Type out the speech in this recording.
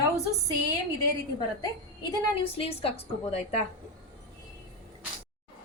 Blouse same ಇದೇ ರೀತಿ ಬರುತ್ತೆ. ಇದನ್ನ ನೀವು ಸ್ಲೀವ್ಸ್ ಹಾಕ್ಸ್ಕೋಬೋದು, ಆಯ್ತಾ?